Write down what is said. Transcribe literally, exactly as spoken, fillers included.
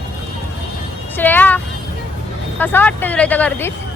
श्रेया, कसं वाटतंय तुला इथं गर्दीत?